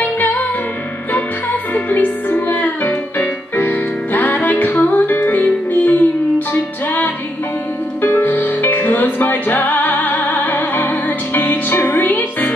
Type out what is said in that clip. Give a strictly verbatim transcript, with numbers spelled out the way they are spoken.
I know you're perfectly swell, that I can't be mean to Daddy, 'cause my dad, he treats